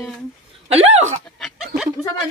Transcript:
Hala! Unsa man?